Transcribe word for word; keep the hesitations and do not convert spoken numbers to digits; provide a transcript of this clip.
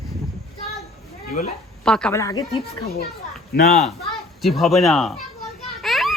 কি বলে? পাকা বলে আগে চিপস খাবো। না, চিপ হবে না।